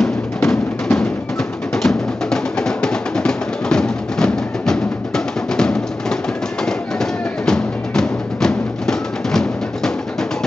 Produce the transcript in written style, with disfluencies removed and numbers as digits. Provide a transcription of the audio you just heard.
(no speech)